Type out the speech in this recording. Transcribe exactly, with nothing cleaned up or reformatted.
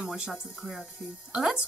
More shots of the choreography. Oh, that's